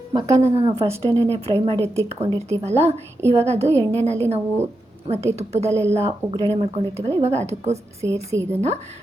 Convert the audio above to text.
ಮಖಾನನ ನಾವು ಫಸ್ಟೇನೆ ಫ್ರೈ ಮಾಡಿ ಎತ್ತಿಟ್ಕೊಂಡಿರ್ತೀವಲ್ಲ, ಇವಾಗ ಅದು ಎಣ್ಣೆಯಲ್ಲಿ ನಾವು ಮತ್ತು ತುಪ್ಪದಲ್ಲೆಲ್ಲ ಒಗ್ಗರಣೆ ಮಾಡ್ಕೊಂಡಿರ್ತೀವಲ್ಲ, ಇವಾಗ ಅದಕ್ಕೂ ಸೇರಿಸಿ ಇದನ್ನು.